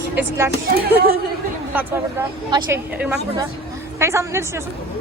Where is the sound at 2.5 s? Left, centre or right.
Centre.